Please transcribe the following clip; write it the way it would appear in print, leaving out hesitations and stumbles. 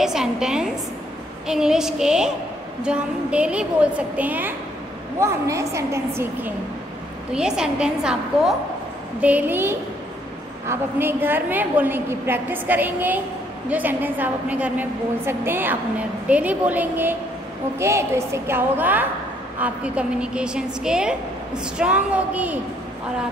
Sentence English के जो हम डेली बोल सकते हैं वो हमने सेंटेंस सीखे। तो ये सेंटेंस आपको डेली आप अपने घर में बोलने की प्रैक्टिस करेंगे। जो सेंटेंस आप अपने घर में बोल सकते हैं आप उन्हें डेली बोलेंगे। ओके, तो इससे क्या होगा, आपकी communication skill strong होगी और आप।